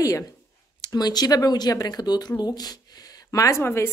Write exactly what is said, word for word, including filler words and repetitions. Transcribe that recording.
Mantive a bermudinha branca do outro look. Mais uma vez,